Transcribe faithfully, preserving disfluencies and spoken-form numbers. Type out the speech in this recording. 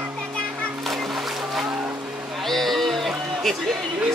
Aê!